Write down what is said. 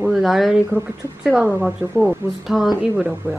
오늘 날이 그렇게 춥지가 않아가지고 무스탕 입으려고요.